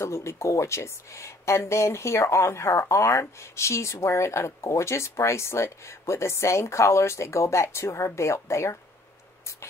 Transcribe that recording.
Absolutely gorgeous. And then here on her arm, she's wearing a gorgeous bracelet with the same colors that go back to her belt there.